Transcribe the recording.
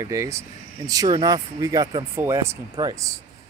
Days. And sure enough, we got them full asking price.